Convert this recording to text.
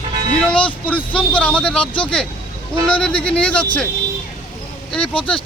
নিরলস পরিশ্রম করে আমাদের রাজ্যকে উন্নয়নের দিকে নিয়ে যাচ্ছে। এই প্রচেষ্টা।